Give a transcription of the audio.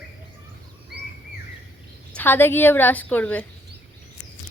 ছাদে গিয়ে ব্রাশ করবে।